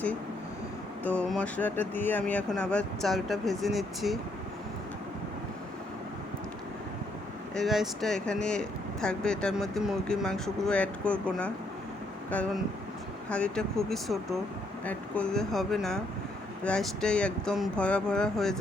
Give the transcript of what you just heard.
তো মশলাটা দিয়ে আমি এখন আবার চালটা ভেজে নিচ্ছি। এই রাইসটা এখানে থাকবে, এটার মধ্যে মুরগির মাংসগুলো অ্যাড করব না, কারণ হাঁড়িটা খুবই ছোট, অ্যাড করলে হবে না, রাইসটাই একদম ভরা ভরা হয়ে।